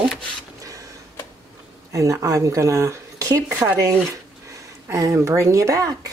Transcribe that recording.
And I'm gonna keep cutting and bring you back.